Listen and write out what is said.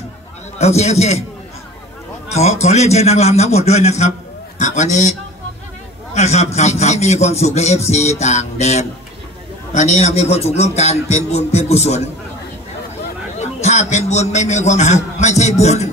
โอเคโอเค ขอเรียนเชิญนางรำทั้งหมดด้วยนะครับ อ่ะวันนี้ ครับครับครับ ให้มีความสุขใน FC ต่างแดน วันนี้เรามีความสุขร่วมกันเป็นบุญเป็นกุศล ถ้าเป็นบุญไม่มีความสุขไม่ใช่บุญ